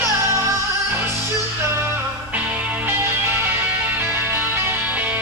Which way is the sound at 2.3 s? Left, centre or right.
Centre.